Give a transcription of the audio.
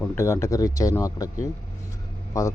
1 గంటకి రీచ్ అయినాం అక్కడికి.